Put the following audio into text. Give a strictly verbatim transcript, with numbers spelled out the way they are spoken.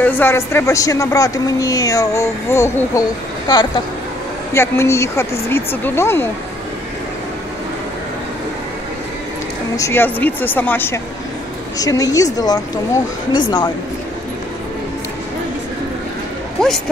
Зараз треба ще набрати мені в Google картах, як мені їхати звідси додому. Тому що я звідси сама ще, ще не їздила, тому не знаю. Ось.